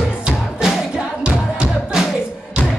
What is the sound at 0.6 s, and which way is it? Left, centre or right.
Music, centre.